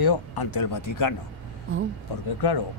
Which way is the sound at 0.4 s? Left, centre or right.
Left.